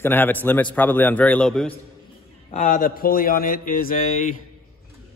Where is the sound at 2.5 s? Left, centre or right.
Left.